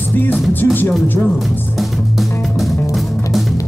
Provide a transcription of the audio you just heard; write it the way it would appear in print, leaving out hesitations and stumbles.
Steve Petrucci on the drums.